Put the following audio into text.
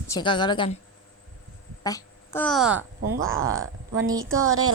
เขียนก่อนก็แล้วกัน ไป ก็ผมก็วันนี้ก็ได้